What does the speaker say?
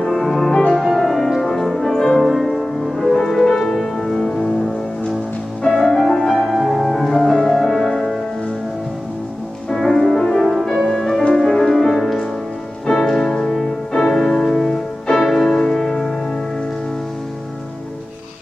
(no speech)